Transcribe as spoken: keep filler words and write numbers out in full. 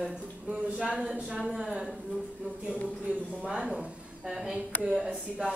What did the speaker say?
Já, na, já na, no, no, tempo, no período romano, em que a cidade